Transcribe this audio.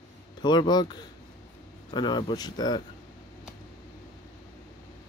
Pillarbuck? I know I butchered that.